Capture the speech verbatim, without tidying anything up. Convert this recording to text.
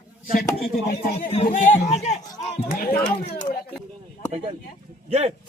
षटकाचा बादशाह. घे.